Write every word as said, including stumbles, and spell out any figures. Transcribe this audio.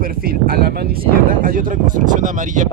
Perfil, a la mano izquierda hay otra construcción amarilla.